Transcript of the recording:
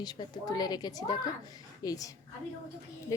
জিনিসপত্র তুলে রেখেছি, দেখো এই যে।